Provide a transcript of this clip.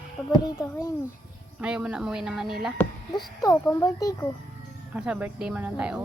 Paborito ko yun eh. Ayaw mo na umuwi ng Manila? Gusto, pang birthday ko. Ah, sa birthday mo lang tayo.